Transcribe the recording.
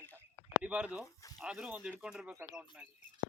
ನಡಿಬಾರ್ದು, ಆದ್ರೂ ಒಂದು ಇಟ್ಕೊಂಡಿರ್ಬೇಕು ಅಕೌಂಟ್ನಾಗ.